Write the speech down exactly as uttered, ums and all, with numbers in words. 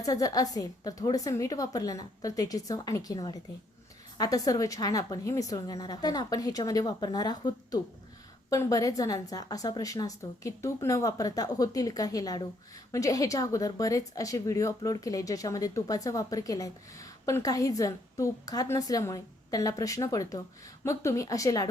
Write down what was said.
जर असेल तर थोडंसं मीठ वापरलं ना तर त्याची चव आणखीन वाढते. आता सर्व छान आपण हे मिसळून घेणार आहोत. तर आपण ह्याच्यामध्ये वापरणार आहोत तूप. पण बरेच जणांचा असा प्रश्न असतो की तूप न वापरता होतील का हे लाडू? म्हणजे ह्याच्या अगोदर बरेच असे व्हिडिओ अपलोड केले ज्याच्यामध्ये तुपाचा वापर केला आहे, पण काही जण तूप खात नसल्यामुळे त्यांना प्रश्न पडतो, मग तुम्ही असे लाडू.